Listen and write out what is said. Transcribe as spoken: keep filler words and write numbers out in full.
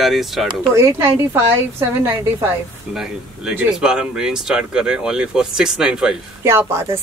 Range start होगी? तो eight ninety five, seven ninety five. नहीं, लेकिन इस बार हम रेंज स्टार्ट कर रहे हैं only for six nine five. क्या बात है।